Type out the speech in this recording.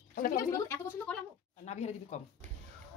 এত পছন্দ করে আম্মু। আর নাবিহারে দিবি কম।